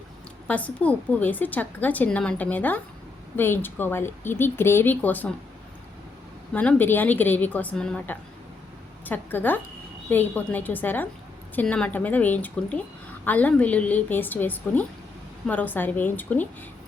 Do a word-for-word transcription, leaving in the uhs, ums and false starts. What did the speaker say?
పసుపు, ఉప్పు వేసి చక్కగా చిన్న మంట మీద వేయించుకోవాలి. ఇది గ్రేవీ కోసం, మనం బిర్యానీ గ్రేవీ కోసం అనమాట. చక్కగా వేగిపోతున్నాయి చూసారా. చిన్న మంట మీద వేయించుకుంటే అల్లం వెల్లుల్లి పేస్ట్ వేసుకుని మరోసారి వేయించుకుని.